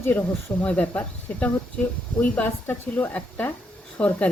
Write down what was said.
যে রহস্যময় ব্যাপার সেটা হচ্ছে ওই বাসটা ছিল একটা সরকারি।